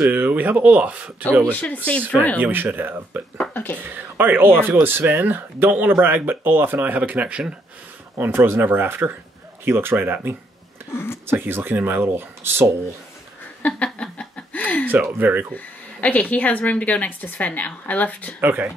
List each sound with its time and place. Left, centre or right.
0.0 s speech: right
1.5 s a woman's voice: left
2.4 s speech: right
3.6 s speech: left
3.9 s speech: right
8.4 s speech: right
10.9 s speech: left
11.2 s speech: right
13.6 s snicker: left
15.1 s speech: right
15.5 s a woman's voice: left
18.4 s speech: right